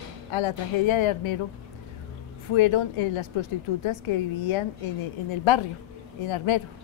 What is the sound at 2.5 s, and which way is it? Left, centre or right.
A woman's voice, left.